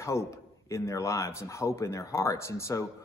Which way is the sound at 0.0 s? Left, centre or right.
Left.